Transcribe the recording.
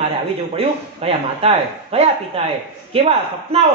મારે આવી જવું પડ્યું. કયા માતાએ, કયા પિતાએ કેવા સપનાઓ.